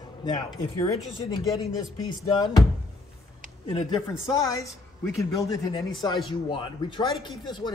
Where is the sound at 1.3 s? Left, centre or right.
Centre.